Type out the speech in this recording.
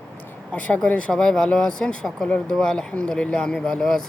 আশা করি সবাই ভালো আছেন। সকলের দোয়া আলহামদুলিল্লাহ আমি ভালো আছি।